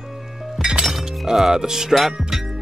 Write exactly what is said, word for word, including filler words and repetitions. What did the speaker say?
Uh, the strap.